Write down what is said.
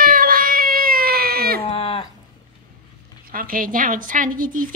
Okay, now it's time to get these